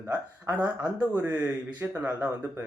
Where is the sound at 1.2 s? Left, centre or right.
Right.